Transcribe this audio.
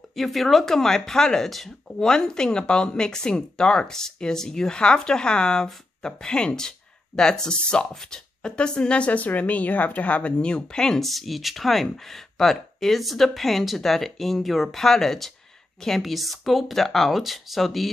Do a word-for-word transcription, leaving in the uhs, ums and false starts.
If you look at my palette, one thing about mixing darks is you have to have the paint that's soft. It doesn't necessarily mean you have to have a new paints each time, but is the paint that in your palette can be scooped out. So these